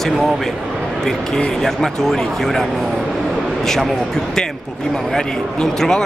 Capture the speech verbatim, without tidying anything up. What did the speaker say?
Nuove, perché gli armatori che ora hanno, diciamo, più tempo, prima magari non trovavano.